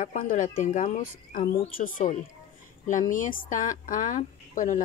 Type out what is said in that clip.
Cuando la tengamos a mucho sol. La mía está a, bueno, la